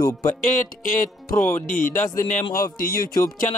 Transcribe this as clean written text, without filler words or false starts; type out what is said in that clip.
88 Pro D. That's the name of the YouTube channel.